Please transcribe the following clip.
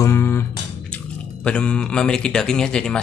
Belum memiliki daging ya, jadi